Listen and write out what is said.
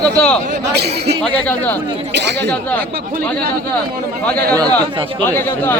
কত? 1000, 1000, 1000, 1000, 1000। চাষ করে।